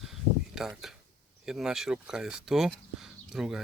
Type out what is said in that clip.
I tak, jedna śrubka jest tu, druga.